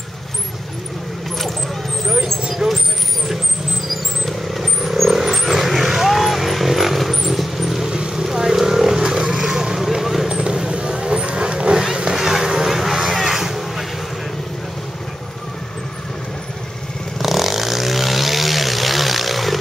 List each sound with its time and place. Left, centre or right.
2.6 s vehicle: centre
5.1 s vehicle: centre
7.8 s vehicle: right
12.0 s a sound: right
12.6 s music: centre
17.2 s vehicle: centre